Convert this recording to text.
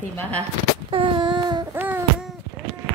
Thì má hả?